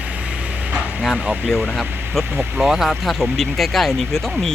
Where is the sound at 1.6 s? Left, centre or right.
Centre.